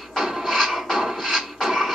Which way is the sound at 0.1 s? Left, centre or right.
Centre.